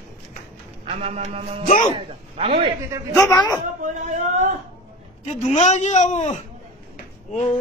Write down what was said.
आमामामामा। जाऊ। भागो है। जाऊ, भागो। त्यो धुवाँ कि अब।